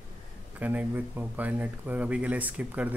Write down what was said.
Connect with mobile network अभी के लिए स्किप कर।